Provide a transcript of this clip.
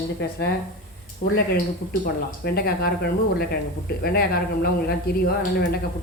இருந்து பேசுகிறேன். உருளைக்கிழங்கு புட்டு பண்ணலாம். வெண்டைக்காய் காரக்குழம்பு, உருளைக்கிழங்கு புட்டு. வெண்டைக்காய் காரக்குழம்புலாம் உங்களுக்குலாம் தெரியும். அதனால் வெண்டைக்காய் புட்டு.